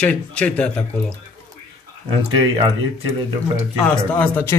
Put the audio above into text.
Ce-ai tăiat acolo? Întâi aripile, după Asta ce?